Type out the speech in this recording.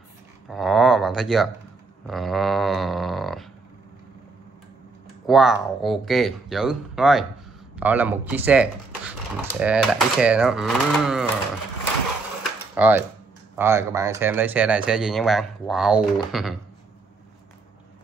Đó, bạn thấy chưa? Đó. Wow, ok, giữ rồi. Đó là một chiếc xe. Mình sẽ đẩy xe đó. Rồi, rồi các bạn xem thấy xe này xe gì nha các bạn. Wow.